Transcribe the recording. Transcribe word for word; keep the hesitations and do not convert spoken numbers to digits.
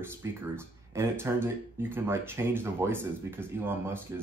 Speakers, and it turns it, you can like change the voices because Elon Musk is.